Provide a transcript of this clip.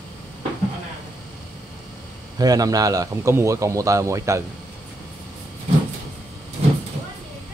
Thế năm nay là không có mua cái con motor mua hết trơn.